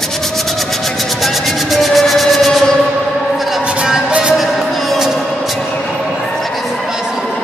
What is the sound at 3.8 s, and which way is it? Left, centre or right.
Music, centre.